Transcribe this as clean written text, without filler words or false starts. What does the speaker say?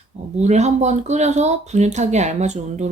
물을 한번 끓여서 분유 타기에 알맞은 온도로.